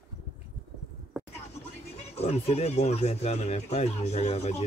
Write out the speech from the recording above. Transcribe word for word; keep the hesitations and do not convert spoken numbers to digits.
Pô, não seria bom já entrar na minha página e já gravar direto?